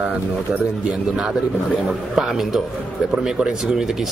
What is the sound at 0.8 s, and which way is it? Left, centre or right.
A man's voice, centre.